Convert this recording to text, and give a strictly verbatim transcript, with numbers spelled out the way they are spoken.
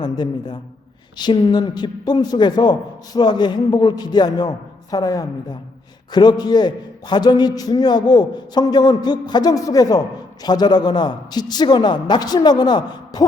안 됩니다. 심는 기쁨 속에서 수확의 행복을 기대하며 살아야 합니다. 그렇기에 과정이 중요하고 성경은 그 과정 속에서 좌절하거나 지치거나 낙심하거나.